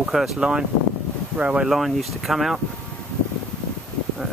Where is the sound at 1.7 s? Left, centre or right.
Centre.